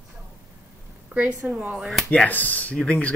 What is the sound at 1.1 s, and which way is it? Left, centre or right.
Speech, right.